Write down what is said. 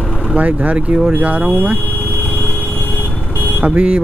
भाई घर की ओर जा रहा हूँ मैं अभी।